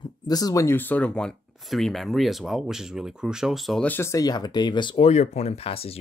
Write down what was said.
This is when you sort of want 3 memory as well, which is really crucial. So let's just say you have a Davis or your opponent passes you.